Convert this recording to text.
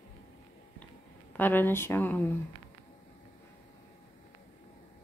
Para na siyang ano.